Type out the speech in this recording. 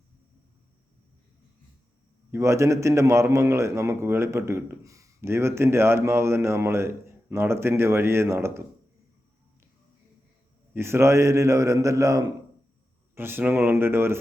ഈ വചനത്തിന്റെ മർമ്മങ്ങൾ നമുക്ക് വെളിപ്പെട്ട് കിട്ടും. ദൈവത്തിന്റെ ആത്മാവ് തന്നെ നമ്മളെ നടത്തിന്റെ വഴിയെ നടത്തും. ഇസ്രായേലിൽ അവരെന്തെല്ലാം പ്രശ്നങ്ങളുണ്ടെങ്കിലും അവർ.